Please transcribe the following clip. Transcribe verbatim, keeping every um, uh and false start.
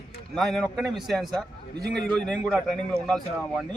నా నేను ఒక్కనే మిస్ అయ్యాను సార్. నిజంగా ఈ రోజు నేను కూడా ఆ ట్రైనింగ్లో ఉండాల్సిన వాడిని.